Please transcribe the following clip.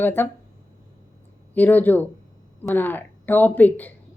స్వాగతం. ఈరోజు మన టాపిక్.